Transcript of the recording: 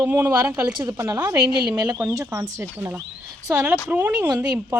3 வாரம் கழிச்சு இது பண்ணலாம். ரெயின் லில்லி மேலே கொஞ்சம் கான்சன்ட்ரேட் பண்ணலாம். ஸோ அதனால் ப்ரூனிங் வந்து.